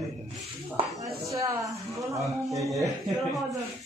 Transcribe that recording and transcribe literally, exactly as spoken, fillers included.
Acha, bol ho mo mo. Bol ho.